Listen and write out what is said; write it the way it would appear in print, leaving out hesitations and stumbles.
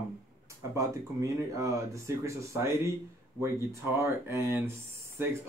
About the community, the secret society where Guitar and six